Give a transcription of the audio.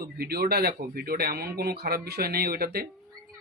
তো ভিডিওটা দেখো, ভিডিওটা এমন কোনো খারাপ বিষয় নেই ওইটাতে।